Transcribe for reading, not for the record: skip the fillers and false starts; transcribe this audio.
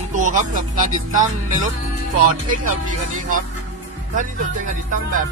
ตัวครับกับการติดตั้งในรถ Ford XLT คันนี้ครับ ถ้าที่สนใจการติดตั้งแบบ